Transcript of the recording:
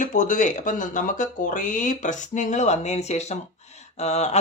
പൊതുവേ അപ്പം നമുക്ക് കുറേ പ്രശ്നങ്ങൾ വന്നതിന് ശേഷം.